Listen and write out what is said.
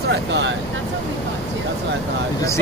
That's what I thought. That's what we thought too. That's what I thought. Did you see?